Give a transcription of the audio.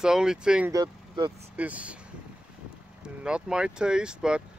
The only thing that is not my taste, but